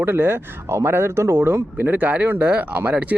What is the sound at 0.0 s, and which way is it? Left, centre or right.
Speech, right.